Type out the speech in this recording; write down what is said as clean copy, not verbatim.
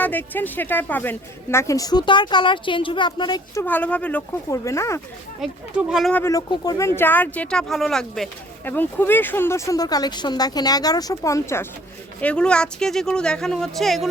দেখছেন সেটাই পাবেন। দেখেন সুতার কালার চেঞ্জ হবে, আপনারা একটু ভালোভাবে লক্ষ্য করবেন, হ্যাঁ একটু ভালোভাবে লক্ষ্য করবেন যার যেটা ভালো লাগবে। এবং খুবই সুন্দর সুন্দর কালেকশন দেখেন 1150। এগুলো আজকে যেগুলো দেখানো হচ্ছে এগুলো।